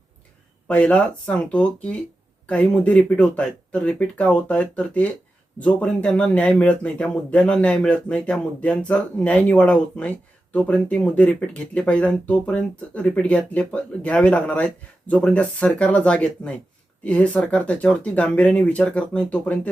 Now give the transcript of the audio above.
पहिला सांगतो की काही मुद्दे रिपीट होत आहेत, तर रिपीट का होत आहेत? तर ते जोपर्यंत त्यांना न्याय मिळत नाही, त्या मुद्द्यांना न्याय मिळत नाही, त्या मुद्द्यांचा न्यायनिवाडा होत नाही, तोपर्यंत ते मुद्दे रिपीट घेतले पाहिजेत आणि तोपर्यंत रिपीट घ्यावे लागणार आहेत जोपर्यंत त्या सरकारला जाग येत नाही, हे सरकार त्याच्यावरती गांभीर्याने विचार करत नाही तोपर्यंत.